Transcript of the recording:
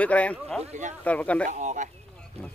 Bức cái đây. Tao phải cân đấy.